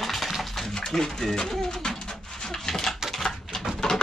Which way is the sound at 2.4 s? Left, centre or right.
Centre.